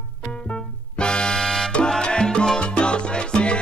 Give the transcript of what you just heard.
Para el mundo se hicieron.